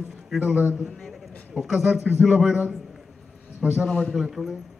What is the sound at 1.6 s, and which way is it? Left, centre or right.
Speech, centre.